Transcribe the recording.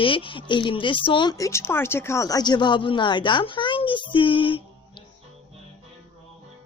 Elimde son 3 parça kaldı. Acaba bunlardan hangisi?